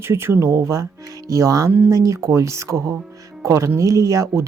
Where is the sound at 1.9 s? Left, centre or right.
Right.